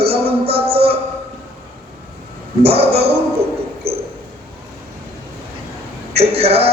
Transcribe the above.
भगवंताचं भरभरून कौतुक केलं. हे खरं.